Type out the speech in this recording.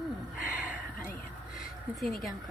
Ayan. Yung sinigang ko.